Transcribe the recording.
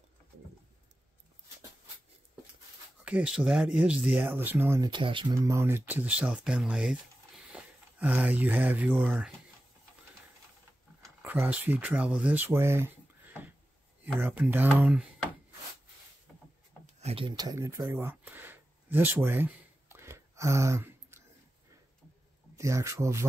Okay, so that is the Atlas milling attachment mounted to the South Bend lathe. You have your crossfeed travel this way, you're up and down. I didn't tighten it very well. This way, the actual